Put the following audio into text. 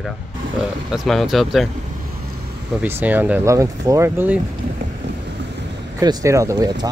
But that's my hotel up there. We'll be staying on the 11th floor, I believe. Could have stayed all the way up top.